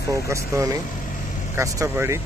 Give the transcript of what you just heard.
ఫోకస్తోని కష్టపడి.